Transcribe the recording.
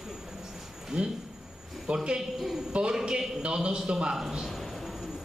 ¿Por qué? Porque no nos tomamos.